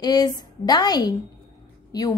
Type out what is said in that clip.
is dying. You